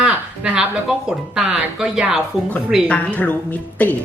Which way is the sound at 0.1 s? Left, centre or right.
Right.